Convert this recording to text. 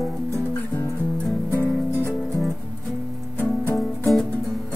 (no speech)